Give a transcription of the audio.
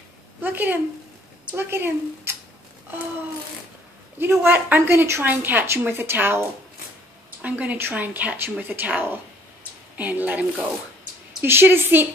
Look at him. Look at him. Oh, you know what? I'm going to try and catch him with a towel. I'm going to try and catch him with a towel and let him go. You should have seen.